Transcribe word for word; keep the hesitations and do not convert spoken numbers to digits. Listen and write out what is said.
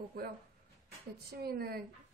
거고요. 네, 취미는.